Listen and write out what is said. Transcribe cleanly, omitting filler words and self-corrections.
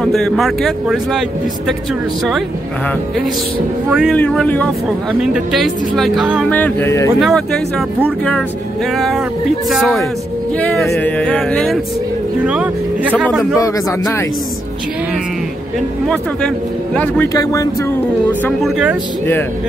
On the market, but it's like this texture of soy, and it's really, really awful. I mean, the taste is like, oh man. But nowadays there are burgers, there are pizzas. Soy. Yes, there are lentils, you know. They have a Some of the lot of burgers are protein. Nice. Yes, and most of them. Last week I went to some burgers.